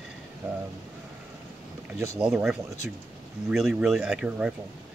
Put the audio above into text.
I just love the rifle. It's a really, really accurate rifle.